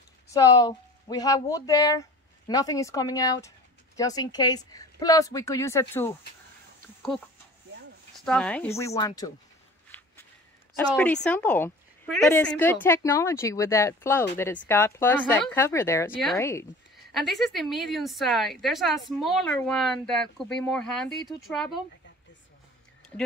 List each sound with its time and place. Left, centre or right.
0.3 s speech: centre
8.3 s a woman's voice: centre
9.8 s walk: centre
11.2 s a woman's voice: centre
16.9 s a woman's voice: centre